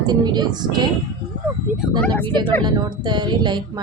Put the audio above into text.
ಇವತ್ತಿನ ವಿಡಿಯೋ ಇಷ್ಟೇ. ನನ್ನ ವಿಡಿಯೋಗಳನ್ನ ನೋಡ್ತಾ ಇರಿ, ಲೈಕ್.